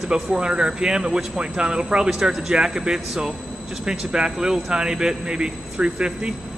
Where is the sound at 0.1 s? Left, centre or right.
Centre.